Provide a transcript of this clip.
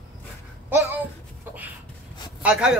아, 가위.